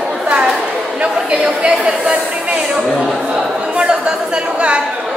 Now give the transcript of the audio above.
No, porque yo fui a ese lugar primero, fuimos los dos a ese lugar.